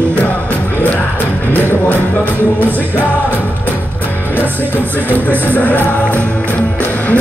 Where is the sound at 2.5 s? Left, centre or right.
Left.